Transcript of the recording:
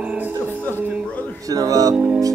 Still felt it, brother. Should have.